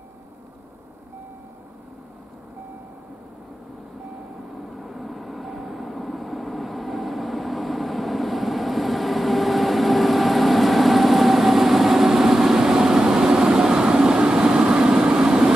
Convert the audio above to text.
(no speech)